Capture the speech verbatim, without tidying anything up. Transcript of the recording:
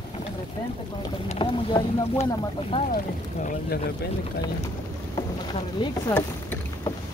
De repente cuando terminemos ya hay una buena matatada de, De repente cae. De macarrelixas.